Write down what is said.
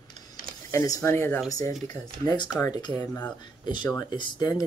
And it's funny, as I was saying, because the next card that came out is showing is standing.